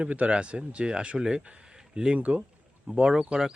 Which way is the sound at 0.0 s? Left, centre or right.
Right.